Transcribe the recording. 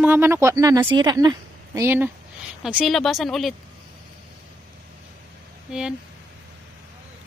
Mga manok, wa na, nasira na. Ayan na. Nagsilabasan ulit. Ayan.